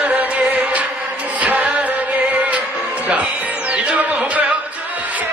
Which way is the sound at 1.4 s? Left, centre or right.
Right.